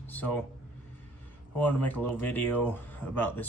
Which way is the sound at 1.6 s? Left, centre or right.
Centre.